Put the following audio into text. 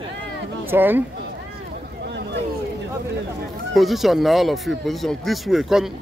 Turn. Position now, all of you. Position this way. Come.